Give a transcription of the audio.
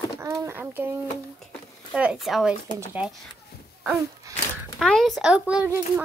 I'm going. It's always been today. I just uploaded my.